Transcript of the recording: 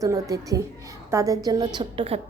অতিথি, তাদের জন্য ছোট্টখাট্ট।